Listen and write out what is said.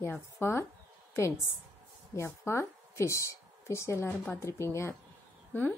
F for fence. F for fish. Fish எல்லாரும் பார்த்துருப்பீங்க. ம்.